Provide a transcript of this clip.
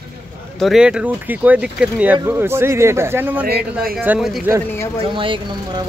तो rate root की कोई दिक्कत नहीं है, सही रेट है, जेन्युइन रेट, कोई दिक्कत नहीं है भाई। एक नंबर।